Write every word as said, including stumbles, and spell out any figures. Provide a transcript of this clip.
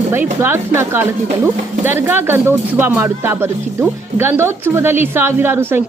By ಪುರಾತನ ಕಾಲದಿಂದಲೂ ದರ್ಗಾ ಗಂಧೋತ್ಸವ ಮಾಡುತ್ತಾ ಬರುತ್ತಿದ್ದು, ಗಂಧೋತ್ಸವದಲ್ಲಿ ಸಾವಿರಾರು ಸಂಖ್ಯೆ.